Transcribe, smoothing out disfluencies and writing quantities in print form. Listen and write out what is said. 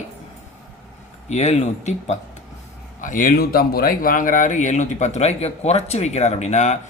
710. 750 ரூபாய்க்கு வாங்குறாரு, 710 ரூபாய்க்கு குறைச்சி விற்கிறார் அப்படின்னா.